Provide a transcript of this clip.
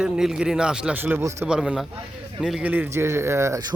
নীলগিরি না আসলে আসলে বুঝতে পারবে না নীলগিরির যে।